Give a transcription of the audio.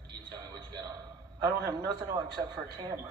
You tell me what you got on. I don't have nothing on except for a camera.